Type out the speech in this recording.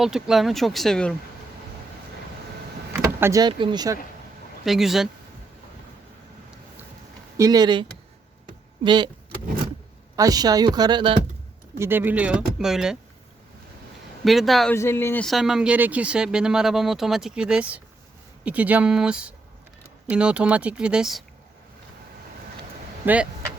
Koltuklarını çok seviyorum. Acayip yumuşak ve güzel. İleri ve aşağı yukarı da gidebiliyor böyle. Bir daha özelliğini saymam gerekirse benim arabam otomatik vites. İki camımız yine otomatik vites. Ve